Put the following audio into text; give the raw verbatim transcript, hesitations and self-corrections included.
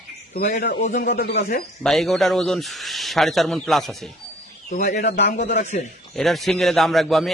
তো ভাই, এটার ওজন কতটুকু আছে? ভাই, এই গরুটার ওজন সাড়ে চার মন প্লাস আছে। তো ভাই, এটার দাম কত রাখছেন? এটার সিঙ্গেলের দাম রাখবো আমি।